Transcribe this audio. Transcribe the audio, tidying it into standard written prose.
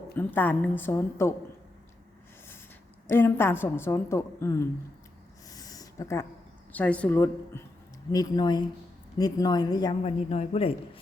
น้ำตาล1 ช้อนโต๊ะ เอ้ยน้ำตาล2 ช้อนโต๊ะ แล้วก็ใส่ชูรส นิดหน่อย นิดหน่อยหรือย้ำว่านิดหน่อยผู้ใด